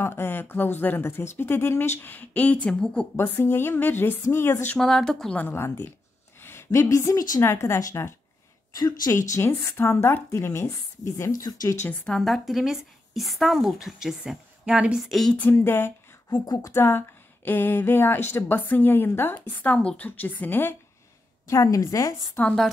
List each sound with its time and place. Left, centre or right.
0.0 s speech: left; by 3.1 s centre
3.2 s speech: left
4.7 s speech: centre
5.5 s speech: left
6.4 s a sound: left
7.0 s a woman's voice: left
8.7 s a woman's voice: left
9.1 s speech: left
12.1 s speech: centre
15.0 s speech: centre
15.5 s speech: left
21.5 s a woman's voice: left
22.4 s speech: left